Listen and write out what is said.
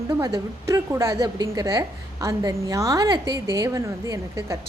அதை விட்டுறக்கூடாது அப்படிங்கிற அந்த ஞானத்தை தேவன் வந்து எனக்கு கற்றுக்.